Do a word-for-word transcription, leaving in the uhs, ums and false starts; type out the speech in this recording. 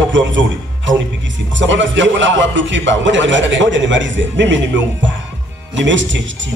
Ukiwa mzuri haunipigii simu. Kwa sababu Mbona sijakuona kwa Abdu Kiba? Ngoja nimalize, ngoja nimalize. Mimi nimeuvaa. Nimeishi T H T.